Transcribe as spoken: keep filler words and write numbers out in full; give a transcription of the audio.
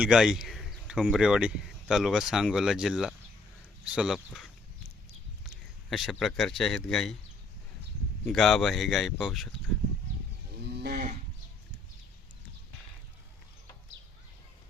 गाई, ठोंबरेवाडी, तालुका सांगोला, जिल्हा सोलापूर. अशा प्रकारच्या आहेत गाई. गाब आहे गाई, पाहू शकता.